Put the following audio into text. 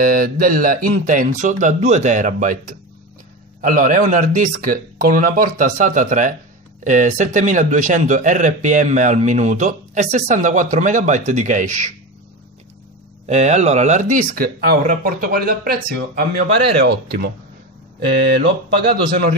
Del Intenso da 2 TB. Allora, è un hard disk con una porta SATA 3, 7200 RPM al minuto e 64 MB di cache. Allora, l'hard disk ha un rapporto qualità-prezzo a mio parere ottimo. L'ho pagato, se non